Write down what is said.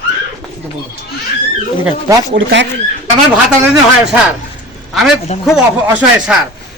কাক ওটা কাক। আমার ভাতা যদি হয় স্যার, আমি খুব অসহায় স্যার।